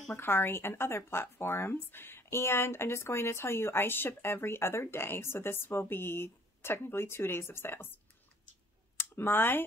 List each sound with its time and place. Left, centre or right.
0.1 s speech: left